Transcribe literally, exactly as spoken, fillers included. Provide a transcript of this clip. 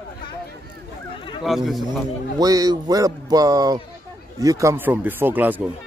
Glasgow is a Where, where about you come from before Glasgow?